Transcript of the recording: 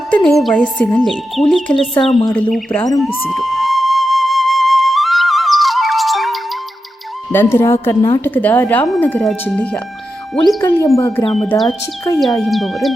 10ನೇ ವಯಸ್ಸಿನಲ್ಲೇ ಕೂಲಿ ಕೆಲಸ ಮಾಡಲು ಪ್ರಾರಂಭಿಸಿದರು. ನಂತರ ಕರ್ನಾಟಕದ ರಾಮನಗರ ಜಿಲ್ಲೆಯ ಉಲಿಕಲ್ ಎಂಬ ಗ್ರಾಮದ ಚಿಕ್ಕಯ್ಯ ಎಂಬವರನ್ನು.